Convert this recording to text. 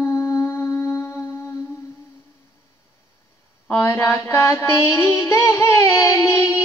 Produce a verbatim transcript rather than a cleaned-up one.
और आका तेरी दहलीज।